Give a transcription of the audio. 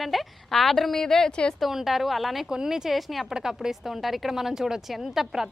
అంటే ఆర్డర్ మీదే చేస్తూ ఉంటారు. అలానే కొన్ని చేసి అప్పటికప్పుడు ఇస్తూ ఉంటారు. ఇక్కడ మనం చూడొచ్చు ఎంత.